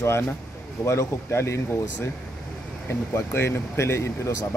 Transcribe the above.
Ngoba lokho kudala ingozi emigwaqeni, kuphele impilo zabantu.